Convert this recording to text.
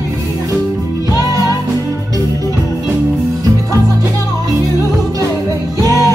Yeah. Because I'm digging on you, baby. Yeah.